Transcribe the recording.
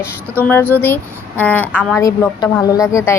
তো তোমরা যদি আমার এই ব্লগটা ভালো লাগে তাই।